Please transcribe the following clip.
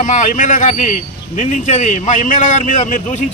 మా ఎమ్మెల్యే గారిని నిందించేది, మా ఎమ్మెల్యే గారి మీద మీరు దూషించ.